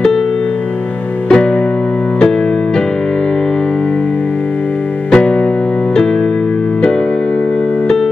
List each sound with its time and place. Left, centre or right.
1.3 s music: centre
5.1 s music: centre